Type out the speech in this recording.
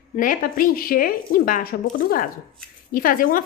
né? Pra preencher embaixo a boca do vaso. E fazer uma